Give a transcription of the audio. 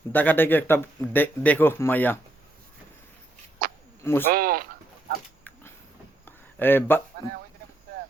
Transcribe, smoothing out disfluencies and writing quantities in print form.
ঢাকা থেকে একটা দেখো মাইয়া।